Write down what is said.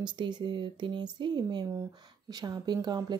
తీసి తినేసి మేము షాపింగ్ కాంప్లెక్స్.